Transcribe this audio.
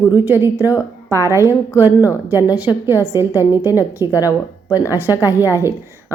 गुरुचरित्र पारायण करणं ज्यांना शक्य असेल त्यांनी ते नक्की करावं. पण अशा काही आहेत.